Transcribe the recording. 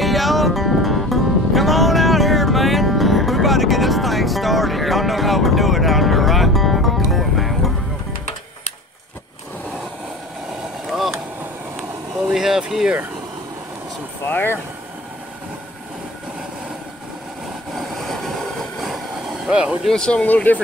Hey, y'all, come on out here, man. We're about to get this thing started. Y'all know how we do it out here, right? Where we going, man? Where we going? Oh, what we have here? Some fire. Well, we're doing something a little different.